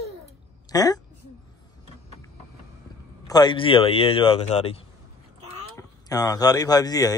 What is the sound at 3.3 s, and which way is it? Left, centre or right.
A man's voice, centre.